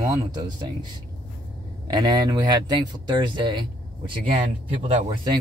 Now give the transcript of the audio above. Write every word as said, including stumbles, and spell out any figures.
On with those things. And then we had Thankful Thursday, which again, people that were thankful.